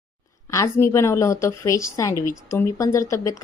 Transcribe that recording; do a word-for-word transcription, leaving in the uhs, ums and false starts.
आज मी बनवलं होतं व्हेज सँडविच. तुम्ही पण जर तब्येत.